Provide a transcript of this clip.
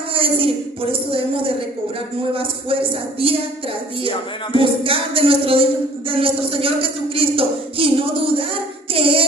A decir, por eso debemos de recobrar nuevas fuerzas día tras día, buscar de nuestro Señor Jesucristo y no dudar que Él